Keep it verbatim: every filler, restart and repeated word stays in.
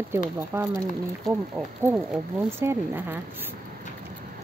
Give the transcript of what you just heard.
อยู่บอกว่ามันมีกุ้งอบกุ้งอบวุ้นเส้นนะคะ